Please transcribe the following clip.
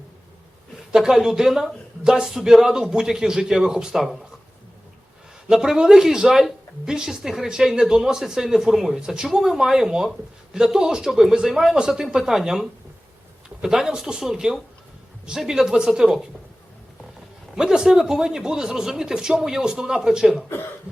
Така людина дасть собі раду в будь-яких життєвих обставинах. На превеликий жаль, більшість тих речей не доноситься і не формується. Чому ми маємо для того, щоб ми займаємося тим питанням, питанням стосунків вже біля 20 років. Ми для себе повинні були зрозуміти, в чому є основна причина.